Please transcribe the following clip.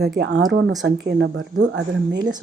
ಹಾಗಾಗಿ 6 ಅನ್ನೋ ಸಂಖ್ಯೆಯನ್ನು ಬರೆದು ಅದರ ಮೇಲೆ.